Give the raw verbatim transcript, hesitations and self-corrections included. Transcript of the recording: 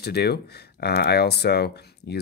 To do. Uh, I also use